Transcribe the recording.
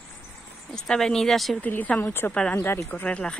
Esta avenida se utiliza mucho para andar y correr la gente.